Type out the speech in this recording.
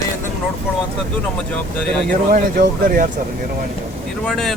ನೋಡ್ಕೊಳ್ಳುವಂಥದ್ದು ನಮ್ಮ ಜವಾಬ್ದಾರಿ. ನಿರ್ವಹಣೆ ಜವಾಬ್ದಾರಿ ಯಾರು ಸರ್? ನಿರ್ವಹಣೆ ಜವಾಬ್ದಾರಿ? ನಿರ್ವಹಣೆ.